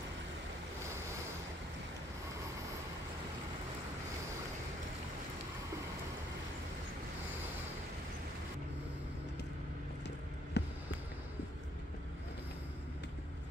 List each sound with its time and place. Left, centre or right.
10.6 s basketball bounce: left